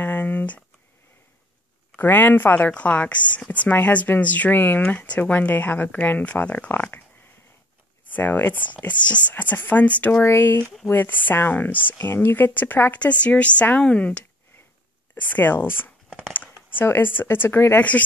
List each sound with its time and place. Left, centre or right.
0.0 s a sound: left
2.0 s speech: left
8.1 s speech: left
10.2 s speech: left
16.1 s a sound: centre
16.3 s speech: left